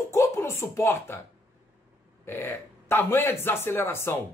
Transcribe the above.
O corpo não suporta tamanha desaceleração.